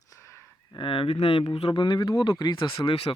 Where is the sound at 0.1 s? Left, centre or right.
Left.